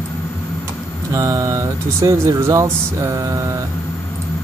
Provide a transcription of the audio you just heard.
To save the results.